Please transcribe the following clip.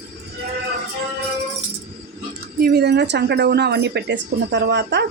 ఈ విధంగా చంక డౌన్ అవన్నీ పెట్టేసుకున్న తర్వాత.